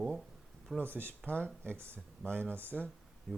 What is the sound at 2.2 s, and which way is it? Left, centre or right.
Speech, centre.